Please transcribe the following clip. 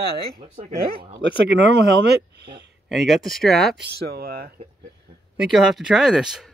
Eh? Looks like a normal helmet. Looks like a normal helmet. Yeah. And you got the straps, so I think you'll have to try this.